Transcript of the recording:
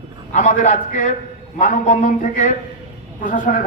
আমাদের আজকে মানববন্ধন থেকে প্রশাসনের।